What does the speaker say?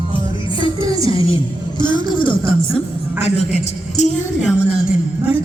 സത്രാചാര്യൻ ഭാഗവതോത്തംസം advocate TR Ramanathan.